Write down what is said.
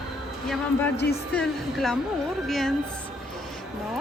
Ja mam bardziej styl glamour, więc no.